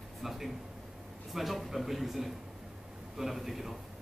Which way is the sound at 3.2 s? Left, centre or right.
Centre.